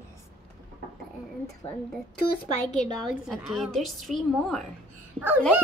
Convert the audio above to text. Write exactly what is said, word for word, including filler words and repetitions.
And from the two spiky dogs. now. Okay, there's three more. Oh, Let's